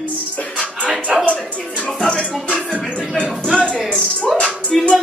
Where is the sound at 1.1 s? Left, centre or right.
Right.